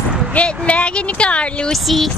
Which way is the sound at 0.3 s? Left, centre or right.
Left.